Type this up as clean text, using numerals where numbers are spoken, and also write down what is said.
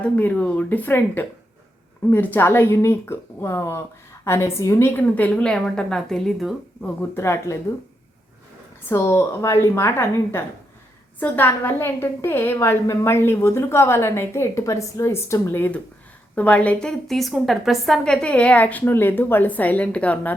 మీరు డిఫరెంట్, మీరు చాలా యునీక్ అనేసి. యునీక్ని తెలుగులో ఏమంటారు నాకు తెలీదు, గుర్తు రావట్లేదు. సో వాళ్ళు ఈ మాట అని ఉంటారు. సో దానివల్ల ఏంటంటే వాళ్ళు మిమ్మల్ని వదులుకోవాలని అయితే ఎట్టి పరిస్థితిలో ఇష్టం లేదు. వాళ్ళైతే తీసుకుంటారు. ప్రస్తుతానికైతే ఏ యాక్షను లేదు, వాళ్ళు సైలెంట్గా ఉన్నారు.